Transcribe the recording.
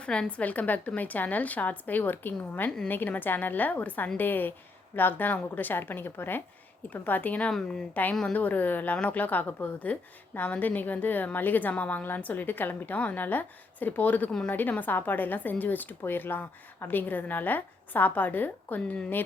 Friends, welcome back to my channel Shorts by Working Woman. இன்றைக்கி நம்ம சேனலில் ஒரு சண்டே vlog தான் நான் உங்கள் கூட ஷேர் பண்ணிக்க போகிறேன். இப்போ பார்த்தீங்கன்னா டைம் வந்து ஒரு 11 ஓ கிளாக் ஆக போகுது. நான் வந்து இன்றைக்கி வந்து மளிகை ஜாமான் வாங்கலான்னு சொல்லிட்டு கிளம்பிட்டோம். அதனால் சரி, போகிறதுக்கு முன்னாடி நம்ம சாப்பாடு எல்லாம் செஞ்சு வச்சுட்டு போயிடலாம் அப்படிங்கிறதுனால சாப்பாடு கொஞ்சம்.